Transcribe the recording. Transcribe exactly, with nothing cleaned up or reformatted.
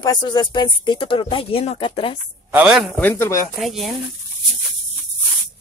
Para sus despensas, Tito, pero está lleno acá atrás. A ver, aviéntalo allá. Está lleno.